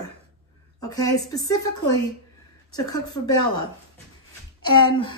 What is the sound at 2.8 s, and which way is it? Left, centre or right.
Speech, centre.